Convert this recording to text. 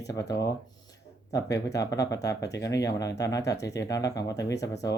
sabbaso. Sabbe buddhā balappattā, paccekānañca yaṃ balaṃ, arahantānañca tejena, rakkhaṃ bandhāmi sabbaso.